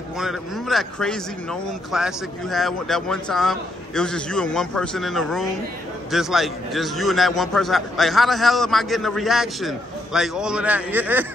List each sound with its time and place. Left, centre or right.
0.2 s speech: centre